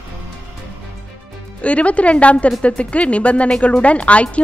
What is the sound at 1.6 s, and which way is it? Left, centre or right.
Speech, left.